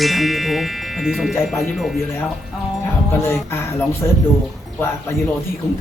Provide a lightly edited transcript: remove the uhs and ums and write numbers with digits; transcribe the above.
ทาง YouTube พอดีสนใจปลายุโรปอยู่แล้ว อ๋อ ครับก็เลยลอง search ดูว่าปลายูโรที่กรุง